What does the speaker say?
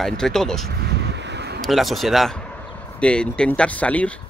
Entre todos en la sociedad, de intentar salir.